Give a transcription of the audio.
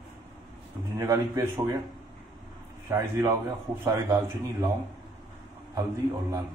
तो ginger garlic paste हो गया, शाही ज़ीरा हो गया, खूब सारे दालचीनी, लौंग, हल्दी और लाल।